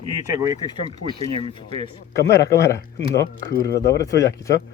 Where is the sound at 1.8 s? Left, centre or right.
Centre.